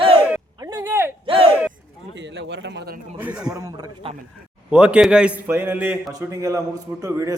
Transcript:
ಅಣ್ಣಂಗೆ. ಎಲ್ಲ ಹೋರಾಟ ಮಾಡ್ತಾರೆ ಅನ್ಕೊಂಡ್ಬಿಟ್ರೆ, ಹೋರಾಟ ಮಾಡ್ಬಿಟ್ರೆ ಕಷ್ಟ ಆಮೇಲೆ. Okay guys, finally shooting ಎಲ್ಲ ಮುಗಿಸ್ಬಿಟ್ಟು ವಿಡಿಯೋ.